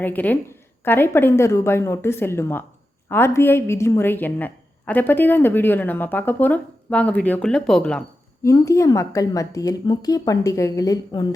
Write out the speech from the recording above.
அழைக்கிறேன். கரைபடிந்த ரூபாய் நோட்டு செல்லுமா? ஆர்பிஐ விதிமுறை என்ன? அதை பற்றி தான் இந்த வீடியோவில் நம்ம பார்க்க போகிறோம். வாங்க வீடியோக்குள்ளே போகலாம். இந்திய மக்கள் மத்தியில் முக்கிய பண்டிகைகளில் ஒன்று.